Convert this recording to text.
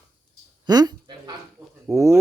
หึ โอ้